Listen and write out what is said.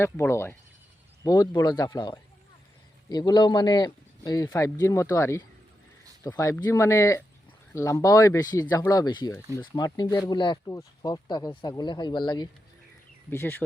অনেক বড় হয়, বহুত বড় জাফলা হয়। এগুলোও মানে এই 5Gর মতো আরই। তো 5G মানে লম্বা হয় বেশি, জাফলাও বেশি হয়, কিন্তু স্মার্ট নেপিয়ারগুলো একটু সফট থাকে, ছাগলে খাইবার লাগে বিশেষ।